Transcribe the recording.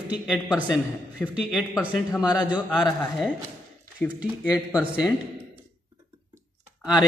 58% है, 58% हमारा जो आ रहा है 58%